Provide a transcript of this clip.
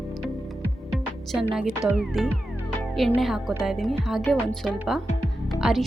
ಚೆನ್ನಾಗಿ ತೊಳೆದು ಎಣ್ಣೆ ಹಾಕ್ಕೋತಾ ಇದ್ದೀನಿ. ಹಾಗೆ ಒಂದು ಸ್ವಲ್ಪ.